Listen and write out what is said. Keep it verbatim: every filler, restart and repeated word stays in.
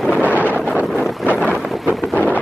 (no speech)